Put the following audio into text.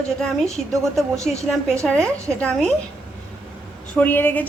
যেটা আমি সিদ্ধ করতে বসিয়েছিলাম প্রেসারে, সেটা আমি সরিয়ে রেখেছি।